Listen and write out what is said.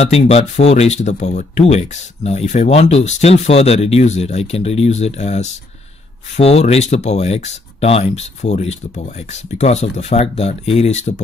Nothing but 4 raised to the power 2x. Now if I want to still further reduce it, I can reduce it as 4 raised to the power x times 4 raised to the power x, because of the fact that a raised to the